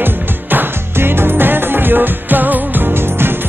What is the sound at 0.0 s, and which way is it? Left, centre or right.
Music, right.